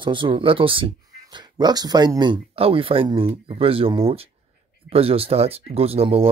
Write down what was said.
So let us see. We ask to find mean. How we find mean? You press your mode, you press your start, you go to number 1.